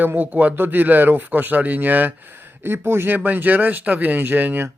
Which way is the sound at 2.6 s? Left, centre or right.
Right.